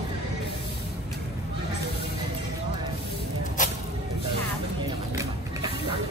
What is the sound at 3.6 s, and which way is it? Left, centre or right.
Music, left.